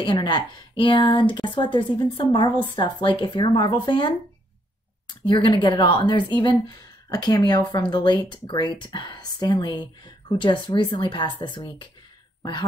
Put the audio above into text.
Internet. And guess what? There's even some Marvel stuff. Like if you're a Marvel fan, you're going to get it all. And there's even a cameo from the late, great Stan Lee, who just recently passed this week. My heart.